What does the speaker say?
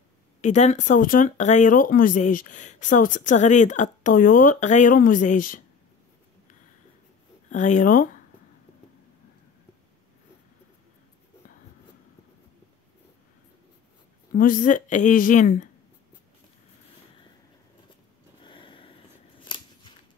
إذن صوت غير مزعج، صوت تغريد الطيور غير مزعج، غير مزعج.